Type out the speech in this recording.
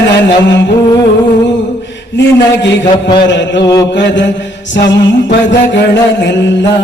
ನಂಬು, ನಿನಗಿಹ ಪರಲೋಕದ ಸಂಪದಗಳನ್ನೆಲ್ಲ.